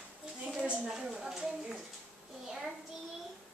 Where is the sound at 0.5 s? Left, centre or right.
Centre.